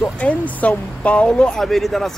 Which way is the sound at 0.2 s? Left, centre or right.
Left.